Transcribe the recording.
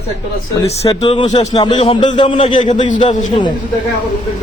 Sector আছে। মানে সেক্টরের কোনো শেষ নেই। আপনি কি হোমটেক্স দেবো নাকি এখান থেকে কিছু দেওয়া শেষ করবো? কিছু দেখায় আবার।